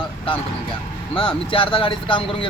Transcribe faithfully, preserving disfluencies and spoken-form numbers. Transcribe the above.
काम करून घ्या. मग मी चारदा गाडीचं काम करून घेतलं.